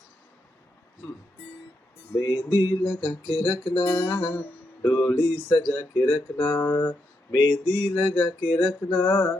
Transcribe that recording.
मेहंदी लगा के रखना, डोली सजा के रखना, मेहंदी लगा के रखना.